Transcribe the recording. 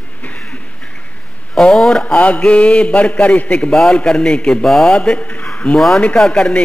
और आगे बढ़कर इस्तिकबाल करने के बाद मुआनका करने।